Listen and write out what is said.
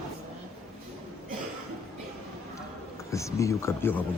Зміюка біла.